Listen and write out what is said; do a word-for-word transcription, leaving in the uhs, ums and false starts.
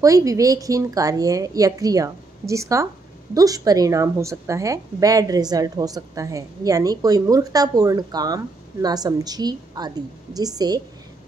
कोई विवेकहीन कार्य या क्रिया जिसका दुष्परिणाम हो सकता है, बैड रिजल्ट हो सकता है, यानी कोई मूर्खतापूर्ण काम, नासमझी आदि, जिससे।